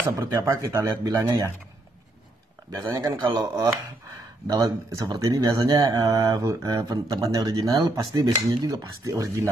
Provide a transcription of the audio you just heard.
Seperti apa kita lihat bilahnya ya. Biasanya kan kalau dapat seperti ini biasanya tempatnya original, pasti biasanya juga pasti original.